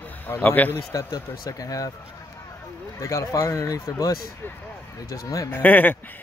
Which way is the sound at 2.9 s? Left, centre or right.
Left.